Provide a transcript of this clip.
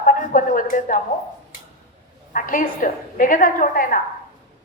తప్పనివి కొన్ని వదిలేద్దాము, అట్లీస్ట్ మిగతా చోటైనా.